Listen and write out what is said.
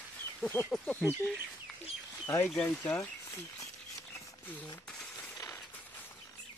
Hi guys, ha.